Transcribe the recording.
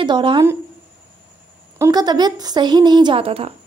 दौरान उनका तबीयत सही नहीं जाता था।